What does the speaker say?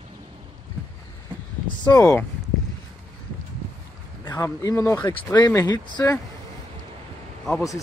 So, wir haben immer noch extreme Hitze, aber sie